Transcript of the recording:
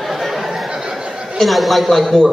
And I'd like more.